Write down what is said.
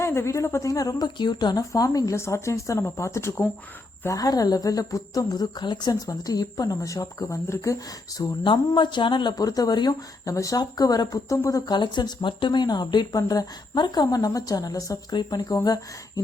இந்த வீடியோவில் பார்த்தீங்கன்னா ரொம்ப க்யூட்டான ஃபார்மிங்கில் ஷார்ட் செயின்ஸ் தான் நம்ம பார்த்துட்ருக்கோம். வேற லெவலில் புத்தம் புது கலெக்ஷன்ஸ் வந்துட்டு இப்போ நம்ம ஷாப்க்கு வந்திருக்கு. ஸோ நம்ம சேனலில் பொறுத்த வரையும் நம்ம ஷாப்க்கு வர புத்தம் புது கலெக்ஷன்ஸ் மட்டுமே நான் அப்டேட் பண்ணுறேன். மறக்காமல் நம்ம சேனலை சப்ஸ்கிரைப் பண்ணிக்கோங்க.